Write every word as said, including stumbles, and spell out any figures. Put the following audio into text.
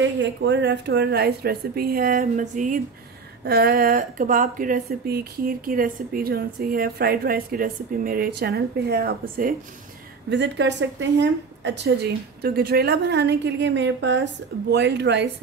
ये एक और left over rice recipe है। मज़ीद कबाब की रेसिपी, खीर की रेसिपी जो सी है, फ्राइड राइस की रेसिपी मेरे चैनल पे है, आप उसे विज़िट कर सकते हैं। अच्छा जी, तो गजरेला बनाने के लिए मेरे पास बॉइल्ड राइस।